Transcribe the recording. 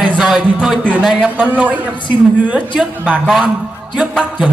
Rồi thì thôi, từ nay em có lỗi, em xin hứa trước bà con, trước bác trưởng.